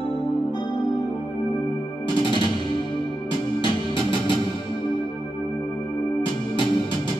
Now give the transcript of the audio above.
(no speech)